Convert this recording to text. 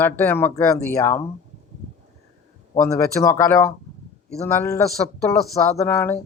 എന്നിട്ട് നമുക്ക് എന്ത് ചെയ്യാം, ഒന്ന് വെച്ച് നോക്കാലോ. ഇത് നല്ല സത്തുള്ള സാധനമാണ്.